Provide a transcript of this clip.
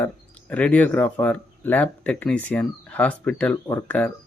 Radiographer, lab technician, hospital worker.